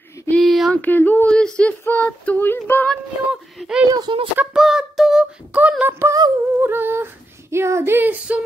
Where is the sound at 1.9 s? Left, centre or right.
Left.